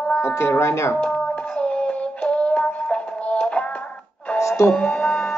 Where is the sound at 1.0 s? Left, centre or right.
Centre.